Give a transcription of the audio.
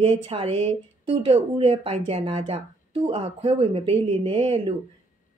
ထဲချတယ်။သူတဦးတည်းပိုင်ကြံတာကြောင့် သူ့အားခွဲဝေမပေးလေနဲ့လို့။